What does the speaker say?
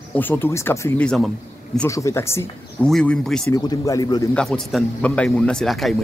On son touris k ap filme zanmanm. M son chofè taksi. Wi, wi, m prese, men kote m prale blòdè, m ka fè yon ti tann. Ban m bay moun nan, se lakay mwen.